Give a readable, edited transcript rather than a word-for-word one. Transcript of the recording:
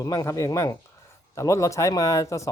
นย์มั่งทำเองมั่ง แต่รถเราใช้มาจะ